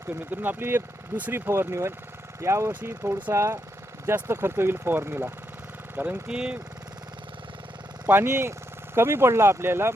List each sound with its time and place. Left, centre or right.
0.1 s speech: right
6.0 s speech: centre
8.0 s speech: right